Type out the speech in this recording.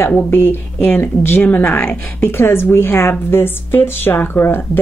That will be in Gemini, because we have this fifth chakra.